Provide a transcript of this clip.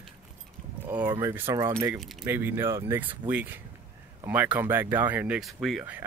Or maybe somewhere around maybe next week. I might come back down here next week.